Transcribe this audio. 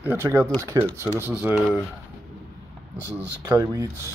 Yeah, check out this kit. So this is Kaiweets.